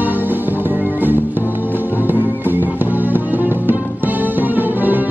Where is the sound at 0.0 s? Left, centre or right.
Right.